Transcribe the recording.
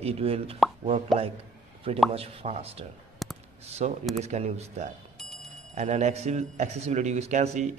It will work like pretty much faster. So you guys can use that. And then accessibility, you guys can see.